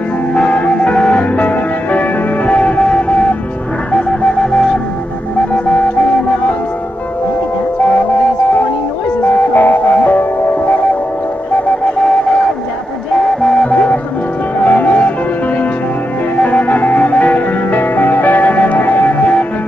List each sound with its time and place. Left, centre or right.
0.3 s music: centre
7.8 s music: centre
9.2 s music: left
12.0 s music: centre